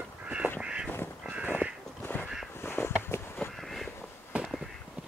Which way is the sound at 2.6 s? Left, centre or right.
Left.